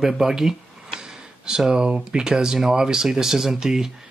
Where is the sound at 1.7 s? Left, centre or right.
Right.